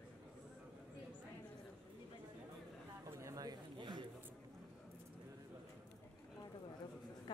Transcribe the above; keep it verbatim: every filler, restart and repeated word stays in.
अब यहाँ मागेको।